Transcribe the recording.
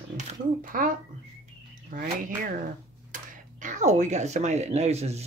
Ooh, pop. Right here. Ow, we got somebody that knows.